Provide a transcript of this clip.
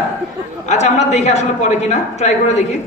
আচ্ছা আমরা দেখি আসলে পরে কিনা, ট্রাই করে দেখি।